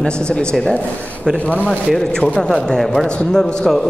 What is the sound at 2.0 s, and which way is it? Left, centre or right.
A man's voice, centre.